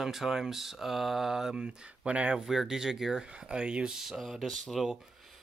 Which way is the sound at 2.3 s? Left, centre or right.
Centre.